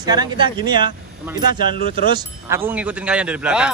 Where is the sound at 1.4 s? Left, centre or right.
Left.